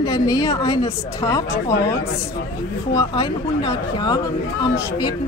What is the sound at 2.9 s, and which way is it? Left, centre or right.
Speech, centre.